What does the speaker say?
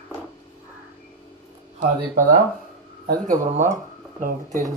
அது இப்போ தான். அதுக்கப்புறமா நமக்கு தெரிஞ்ச.